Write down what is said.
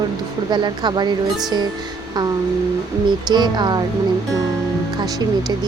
দুপুরবেলার খাবারে রয়েছে মেটে আর মানে খাসির মেটে দিয়ে।